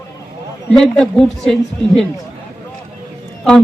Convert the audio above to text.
Let the good sense prevail. কারণ।